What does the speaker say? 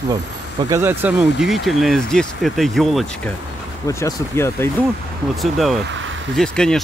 Вам показать самое удивительное здесь — это елочка. Вот сейчас вот я отойду вот сюда вот. Здесь, конечно,